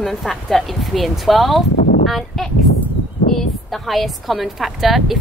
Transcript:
Common factor in 3 and 12, and x is the highest common factor. If